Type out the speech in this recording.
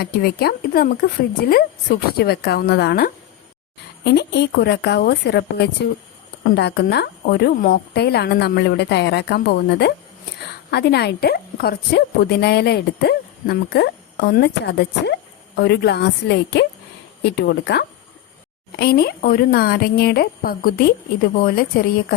മാറ്റി വെക്കാം. ഇത് നമുക്ക് ഫ്രിഡ്ജിൽ സൂക്ഷിച്ച് വെക്കാവുന്നതാണ്. ഇനി ഈ കുറക്കാവോ സിറപ്പ് വെച്ച് ഉണ്ടാക്കുന്ന ഒരു മോക്ടെയിലാണ് നമ്മളിവിടെ തയ്യാറാക്കാൻ പോകുന്നത്. അതിനായിട്ട് കുറച്ച് പുതിനയില എടുത്ത് നമുക്ക് ഒന്ന് ചതച്ച് ഒരു ഗ്ലാസ്സിലേക്ക് ഇട്ട് കൊടുക്കാം. ഇനി ഒരു നാരങ്ങയുടെ പകുതി ഇതുപോലെ ചെറിയ